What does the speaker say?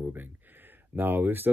Moving. Now, we've still